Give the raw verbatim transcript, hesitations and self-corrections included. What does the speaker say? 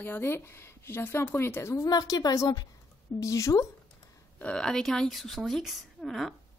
Regardez, j'ai déjà fait un premier test. Donc vous marquez par exemple bijou, euh, avec un X ou sans X, voilà.